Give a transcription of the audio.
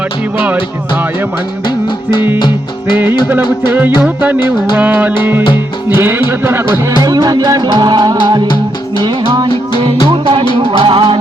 వారికి సాయం అందించి స్నేహితులకు చేయూతనివ్వాలి. స్నేహితులకు చేయూతనివ్వాలి, స్నేహానికి చేయూతనివ్వాలి.